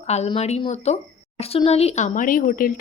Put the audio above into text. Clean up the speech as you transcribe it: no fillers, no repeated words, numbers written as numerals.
আলমারি মতো। পার্সোনালি আমার এই হোটেলটা।